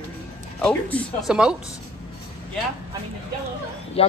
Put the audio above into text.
Oats? Some oats? Yeah, I mean, it's yellow. You all.